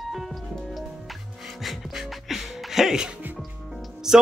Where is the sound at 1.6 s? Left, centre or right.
Centre.